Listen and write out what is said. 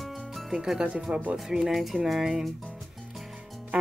I think I got it for about $3.99.